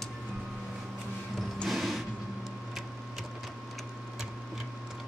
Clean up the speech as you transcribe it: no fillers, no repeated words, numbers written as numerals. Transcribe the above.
(no speech)